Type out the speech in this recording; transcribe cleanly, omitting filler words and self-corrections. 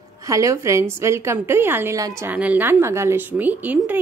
Hello friends, welcome to Yazhnila channel. நான் மகாலட்சுமி. இன்றைய